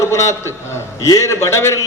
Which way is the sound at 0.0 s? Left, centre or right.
Left.